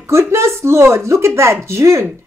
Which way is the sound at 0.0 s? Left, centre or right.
Right.